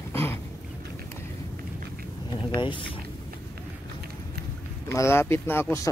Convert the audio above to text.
Ayan na guys. Malapit na ako sa